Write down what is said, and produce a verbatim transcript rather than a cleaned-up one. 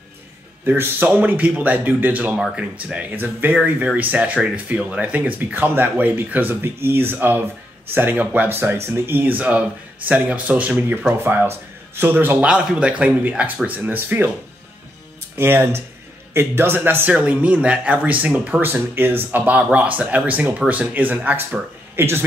There's so many people that do digital marketing today. It's a very, very saturated field. And I think it's become that way because of the ease of setting up websites and the ease of setting up social media profiles. So there's a lot of people that claim to be experts in this field. And it doesn't necessarily mean that every single person is a Bob Ross, that every single person is an expert. It just